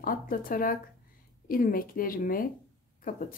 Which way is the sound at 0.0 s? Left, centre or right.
Left.